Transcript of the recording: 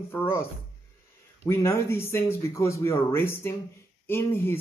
For us. We know these things because we are resting in His